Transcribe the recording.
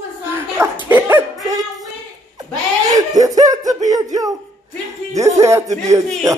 So I got to around with it, baby. This has to be a joke. This has to be a joke.